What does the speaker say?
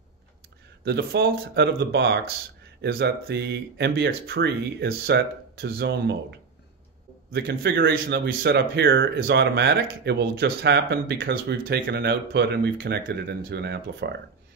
The default out of the box is that the MBXPre is set to zone mode. The configuration that we set up here is automatic. It will just happen because we've taken an output and we've connected it into an amplifier.